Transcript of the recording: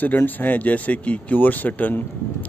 हैं जैसे कि क्यूरसेटिन,